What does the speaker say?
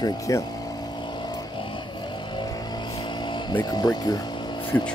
In camp. Make or break your future.